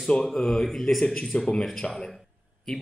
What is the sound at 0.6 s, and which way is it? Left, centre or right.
A man's voice, centre.